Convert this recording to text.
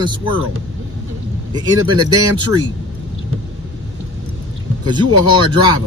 Squirrel. And end up in a damn tree. Because you a hard driver.